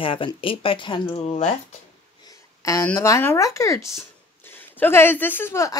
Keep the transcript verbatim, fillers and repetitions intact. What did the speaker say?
I have an eight by ten left and the vinyl records. So guys, this is what